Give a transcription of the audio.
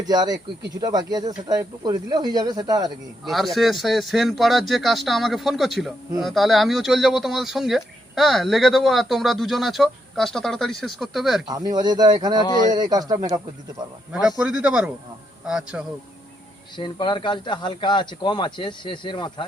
আর একটু কিছুটা বাকি আছে, সেটা একটু করে দিলে হয়ে যাবে সেটা আর কি। আর সে সেনপাড়ার যে কাজটা আমাকে ফোন করছিল, তাহলে আমিও চলে যাবো তোমাদের সঙ্গে, হ্যাঁ লেগে দেবো। আর তোমরা দুজন আছো, কাজটা তাড়াতাড়ি শেষ করতে হবে আর কি। আমি অজয়দা এখানে আছি, এই কাজটা মেকআপ করে দিতে পারবো। মেকআপ করে দিতে পারবো? আচ্ছা হোক। সেনপাড়ার কাজটা হালকা আছে, কম আছে শেষের মাথায়।